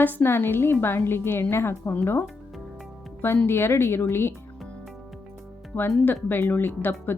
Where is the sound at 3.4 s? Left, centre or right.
Left.